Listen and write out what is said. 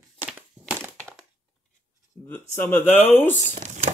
Some of those.